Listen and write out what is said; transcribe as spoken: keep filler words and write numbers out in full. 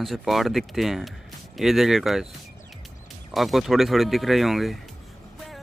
से पहाड़ दिखते हैं। ये देखिए गाइस, आपको थोड़े थोड़े दिख रहे होंगे।